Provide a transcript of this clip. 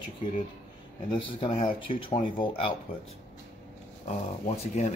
Electrocuted, and this is going to have 220 volt output. Once again,